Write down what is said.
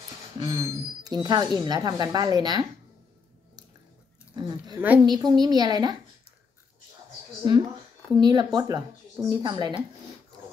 กินข้าวอิ่มแล้วทำกันบ้านเลยนะ พรุ่งนี้มีอะไรนะ พรุ่งนี้ละปดเหรอพรุ่งนี้ทำอะไรนะ